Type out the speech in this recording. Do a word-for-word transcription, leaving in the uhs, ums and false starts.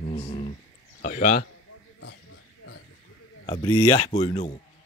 Аҳәа? Абри иаҳбо аҩну?